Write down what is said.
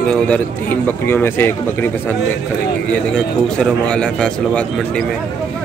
उधर तीन बकरियों में से एक बकरी पसंद करेंगे। ये देखें, खूबसूरत माल है फैसलाबाद मंडी में।